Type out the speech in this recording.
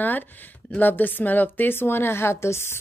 Love the smell of this one. I have the